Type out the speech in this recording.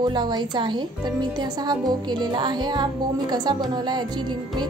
लावायचा आहे. तर मी इथे असा हा बो केलेला आहे. हा बो मी कसा बनवला याची लिंक मी